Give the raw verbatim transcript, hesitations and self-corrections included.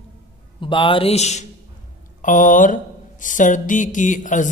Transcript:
बारिश और सर्दी की।